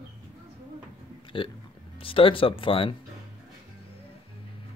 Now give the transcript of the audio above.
It starts up fine.